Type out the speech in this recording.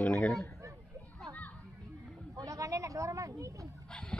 In here.